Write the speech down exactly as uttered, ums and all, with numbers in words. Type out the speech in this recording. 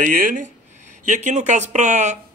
Ele. E aqui no caso, para